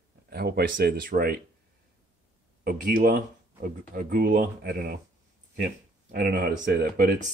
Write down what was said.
I hope I say this right. Aguila, I don't know. I don't know how to say that, but it's